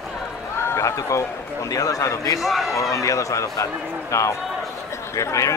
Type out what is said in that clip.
You have to go on the other side of this or on the other side of that. Now, we are clearing.